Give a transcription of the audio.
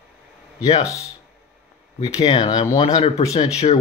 Yes, we can. I'm 100% sure.